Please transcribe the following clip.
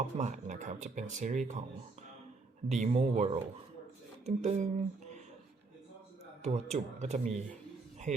Pop Mart นะครับ จะเป็นซีรีส์ของ Demo World ตึงๆ ตัวจุ่มก็จะมีให้